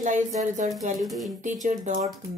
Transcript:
Initialize the result value to integer dot.